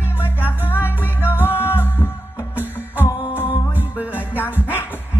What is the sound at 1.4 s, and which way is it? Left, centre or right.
Music, left.